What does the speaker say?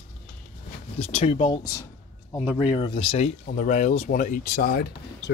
There's two bolts on the rear of the seat, on the rails, one at each side. So